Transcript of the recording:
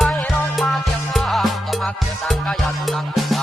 ให้น้องมาเคียงข้างก็พักเถิดนางกายาสุนัง